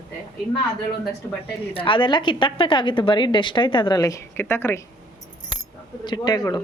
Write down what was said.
ಇನ್ನ ಅದ್ರಲ್ಲಿ ಒಂದಷ್ಟು ಬಟ್ಟೆಗಳಿದಾವೆ. ಅದೆಲ್ಲ ಕಿತ್ತಾಕ್ಬೇಕಾಗಿತ್ತು, ಬರೀ ಡಸ್ಟ್ ಐತೆ ಅದರಲ್ಲಿ, ಕಿತ್ತಾಕ್ರಿ ಚಿಟ್ಟೆಗಳು.